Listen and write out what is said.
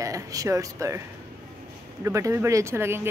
Shirts पर दुपट्टे भी बड़े अच्छे लगेंगे।